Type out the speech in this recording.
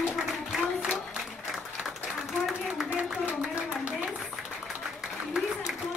Un fuerte aplauso a Jorge Humberto Romero Valdés y Luis Antonio.